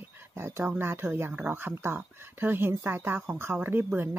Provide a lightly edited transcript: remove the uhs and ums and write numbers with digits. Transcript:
แล้วจ้องหน้าเธออย่างรอคำตอบ เธอเห็นสายตาของเขารีบเบือน